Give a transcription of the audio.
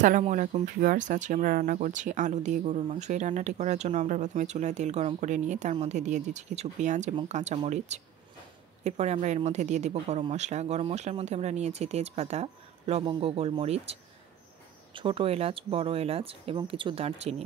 আসসালামু আলাইকুম ভিউয়ার্স, আজকে আমরা রান্না করছি আলু দিয়ে গরুর মাংস। এই রান্নাটি করার জন্য আমরা প্রথমে চুলায় তেল গরম করে নিয়ে তার মধ্যে দিয়ে দিচ্ছি কিছু পেঁয়াজ এবং কাঁচামরিচ। এরপরে আমরা এর মধ্যে দিয়ে দেব গরম মশলা। গরম মশলার মধ্যে আমরা নিয়েছি তেজপাতা, লবঙ্গ, গোলমরিচ, ছোট এলাচ, বড় এলাচ এবং কিছু দারচিনি।